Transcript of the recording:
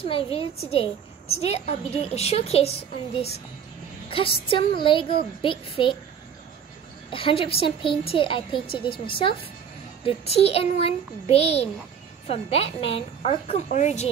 My video today. Today I'll be doing a showcase on this custom Lego Big Fig, 100% painted. I painted this myself. The TN1 Bane from Batman Arkham Origins.